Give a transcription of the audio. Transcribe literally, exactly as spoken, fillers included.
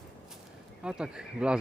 A tak wlazłem.